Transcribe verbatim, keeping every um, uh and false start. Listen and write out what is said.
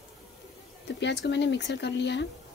तो प्याज को मैंने मिक्सर कर लिया है।